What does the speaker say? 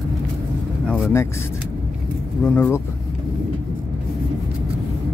Now the next runner-up.